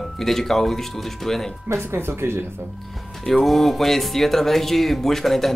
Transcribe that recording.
Me dedicar aos estudos pro Enem. Como é que você conheceu o QG, Rafael? Eu conheci através de busca na internet.